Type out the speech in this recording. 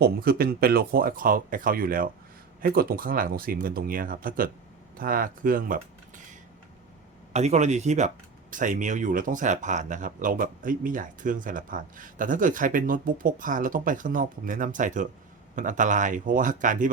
ผมคือเป็น local account อยู่แล้ว ให้กดตรงข้างหลังตรงสีน้ำเงินตรงนี้ครับ ถ้าเครื่องแบบ อันนี้กรณีที่แบบใส่เมลอยู่แล้วต้องใส่รหัสผ่านนะครับ เราแบบเอ้ยไม่อยากเครื่องใส่รหัสผ่าน แต่ถ้าเกิดใครเป็นโน้ตบุ๊กพกพาแล้วต้องไปข้างนอกผมแนะนำใส่เถอะ มันอันตราย เพราะว่าการที่